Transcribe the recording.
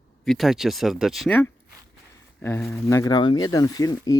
Witajcie serdecznie. Nagrałem jeden film i